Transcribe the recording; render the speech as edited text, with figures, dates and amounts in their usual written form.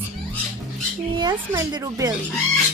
Yes, my little Billy.